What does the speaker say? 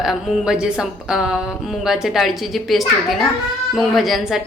मूग भजे मुगाच्या डाळीची जी पेस्ट होती ना मूग भज्यांसाठी.